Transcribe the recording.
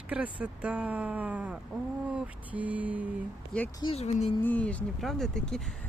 Красота! Ох ті, які ж вони ніжні, правда, такі.